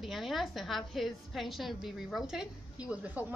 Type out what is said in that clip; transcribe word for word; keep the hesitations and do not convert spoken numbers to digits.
The N A S and have his pension be rerouted. He was without